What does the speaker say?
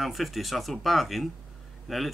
So I thought bargain, you know,